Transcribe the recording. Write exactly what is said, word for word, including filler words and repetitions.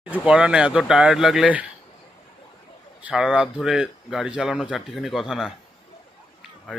কিছু করার নেই, এত টায়ার্ড লাগলে সারা রাত ধরে গাড়ি চালানো চারটিখানি কথা না। আর।